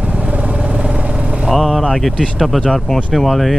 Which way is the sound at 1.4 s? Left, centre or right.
Centre.